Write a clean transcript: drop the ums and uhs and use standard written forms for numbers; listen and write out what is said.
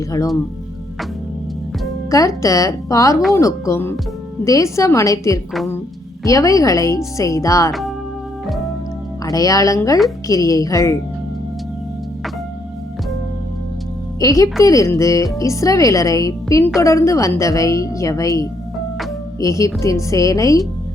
களும். கர்த்தர் பார்வோனுக்கும் தேசமனைத்திற்கும் எவைகளை செய்தார்? அடையாளங்கள், கிரியைகள். எகிப்திலிருந்து இஸ்ரவேலரை பின்தொடர்ந்து வந்தவை எவை? எகிப்தின் சேனை.